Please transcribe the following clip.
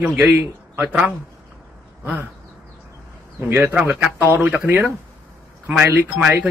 ខ្ញុំនិយាយឲ្យត្រង់ បាទ ខ្ញុំនិយាយត្រង់ វាកាត់តដូចតែគ្នាហ្នឹង ខ្មែរលីកខ្មែរ។